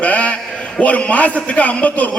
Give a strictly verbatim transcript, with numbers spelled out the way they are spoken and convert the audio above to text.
ஒரு மாசத்துக்கு ஐம்பத்தோரு.